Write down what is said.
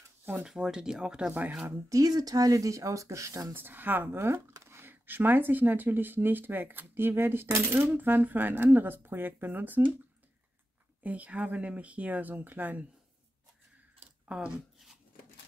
Und wollte die auch dabei haben. Diese Teile, die ich ausgestanzt habe, schmeiße ich natürlich nicht weg. Die werde ich dann irgendwann für ein anderes Projekt benutzen. Ich habe nämlich hier so einen kleinen